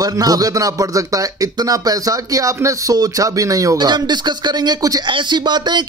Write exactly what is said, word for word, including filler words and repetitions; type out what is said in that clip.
वरना भुगतना पड़ सकता है इतना पैसा कि आपने सोचा भी नहीं होगा। आज हम डिस्कस करेंगे कुछ ऐसी बातें।